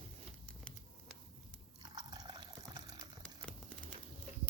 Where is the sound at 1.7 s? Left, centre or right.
Centre.